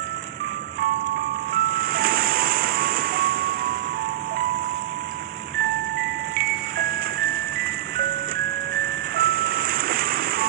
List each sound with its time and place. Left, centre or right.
1.5 s vehicle: right
6.3 s music: right
9.1 s ice cream truck: right